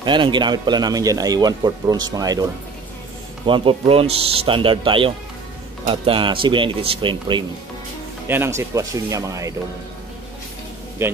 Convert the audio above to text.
Ayan, ang ginamit pala namin dyan ay 1/4 bronze mga idol. 1/4 bronze, standard tayo. At 798 screen frame. Yan ang sitwasyon niya mga idol.